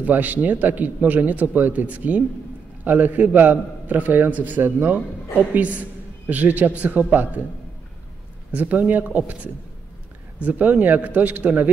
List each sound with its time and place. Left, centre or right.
0.0 s a man's voice: right
8.5 s a man's voice: right